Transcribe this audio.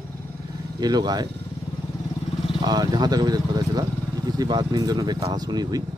ये लोग आए और जहाँ तक अभी तक पता चला कि किसी बात में इन दोनों में कहा सुनी हुई।